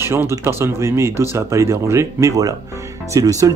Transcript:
Chiant, d'autres personnes vont aimer et d'autres ça va pas les déranger, mais voilà. C'est le seul.